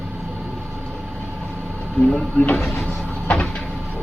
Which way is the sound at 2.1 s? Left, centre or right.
Left.